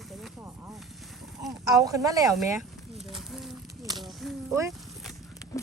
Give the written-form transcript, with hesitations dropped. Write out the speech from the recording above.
เอาขึ้นมาแล้วแม่ นี่ดอกนึงนี่ดอกนึง อุ้ย